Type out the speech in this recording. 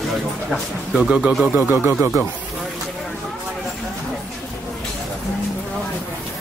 Go, go, go, go, go, go, go, go, go.